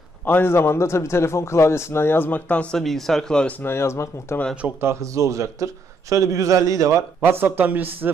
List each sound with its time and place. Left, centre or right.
0.3 s a man's voice: left
2.7 s speech: centre
3.6 s a man's voice: left
4.8 s a man's voice: right
7.2 s speech: right